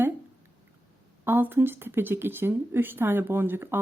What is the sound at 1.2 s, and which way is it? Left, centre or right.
Speech, centre.